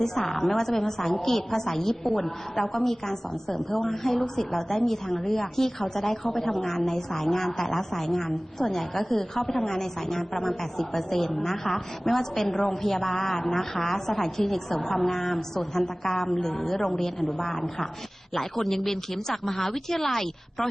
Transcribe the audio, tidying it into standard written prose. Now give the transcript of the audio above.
ที่ 3 ไม่ว่าจะเป็นภาษาอังกฤษภาษาญี่ปุ่น เราก็มีการสอนเสริมเพื่อว่าให้ลูกศิษย์เราได้มีทางเลือกที่เขาจะได้เข้าไปทำงานในสายงานแต่ละสายงาน ส่วนใหญ่ก็คือเข้าไปทำงานในสายงานประมาณ 80%นะคะ ไม่ว่าจะเป็นโรงพยาบาลนะคะ สถานคลินิกเสริมความงามศูนย์ทันตกรรม หรือโรงเรียนอนุบาลค่ะ หลายคนยังเบนเข็มจากมหาวิทยาลัย เพราะ